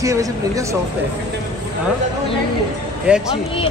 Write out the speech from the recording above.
ये वैसे प्रियंका सॉफ्ट है। हाँ है अच्छी।